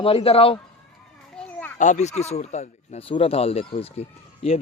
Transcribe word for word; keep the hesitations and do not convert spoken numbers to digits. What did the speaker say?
हमारी इधर आओ। आप इसकी सूरत देखना, सूरत हाल देखो इसकी। ये।